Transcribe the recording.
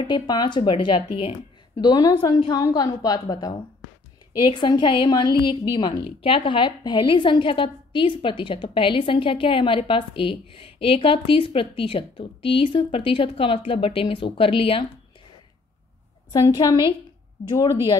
5 बढ़ जाती है। दोनों संख्याओं का अनुपात बताओ। एक संख्या ए मान ली, एक बी मान ली। क्या कहा है, पहली संख्या का 30%, तो पहली संख्या क्या है हमारे पास ए, ए का 30%, तो 30% का मतलब बटे में 100 कर लिया, संख्या में जोड़ दिया।